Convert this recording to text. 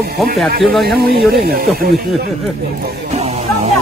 ผม80แล้วยังมีอยู่นี่เนี่ยตัวนี้